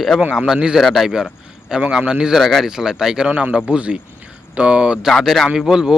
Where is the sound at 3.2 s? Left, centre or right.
Right.